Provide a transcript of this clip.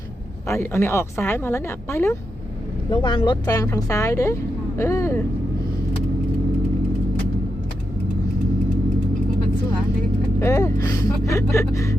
ไปเอาเนี่ยออกซ้ายมาแล้วเนี่ย ไปเร็ว ระวังรถแซงทางซ้ายเด้เออ มันสวยเลย เออ